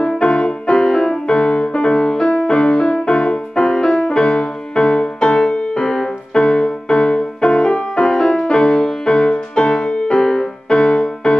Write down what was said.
(no speech)